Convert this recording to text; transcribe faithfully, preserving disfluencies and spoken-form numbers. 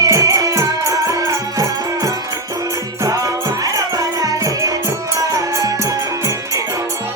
Govinda.